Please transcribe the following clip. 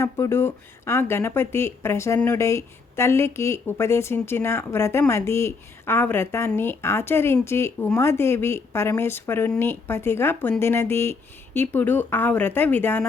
అప్పుడు ఆ గణపతి ప్రసన్నుడై తల్లికి ఉపదేశించిన వ్రతమది. ఆ వ్రతాన్ని ఆచరించి ఉమాదేవి పరమేశ్వరుణ్ణి పతిగా పొందినది. ఇప్పుడు ఆ వ్రత విధానం.